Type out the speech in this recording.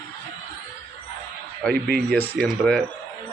IPS என்ற.